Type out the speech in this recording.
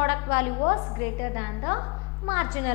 Product value was greater than the marginal.